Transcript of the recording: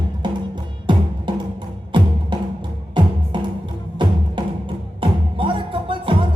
மரக்கப்பல்.